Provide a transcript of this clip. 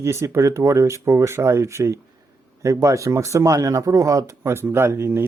DC перетворювач повишаючий. Як бачимо, максимальна напруга, ось далі не.